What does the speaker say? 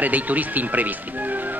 Dei turisti imprevisti.